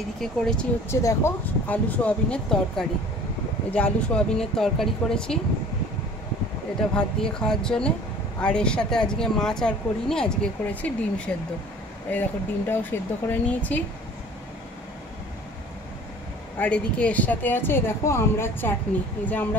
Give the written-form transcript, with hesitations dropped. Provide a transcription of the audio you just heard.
এদিকে করেছি হচ্ছে দেখো আলু সোয়াবিনের তরকারি। এই যে আলু সোয়াবিনের তরকারি করেছি, এটা ভাত দিয়ে খাওয়ার জন্যে। আর এর সাথে আজকে মাছ আর করিনি, আজকে করেছি ডিম সেদ্ধ। এই দেখো ডিমটাও সেদ্ধ করে নিয়েছি। আর এদিকে এর সাথে আছে দেখো আমড়ার চাটনি, এই যে আমরা।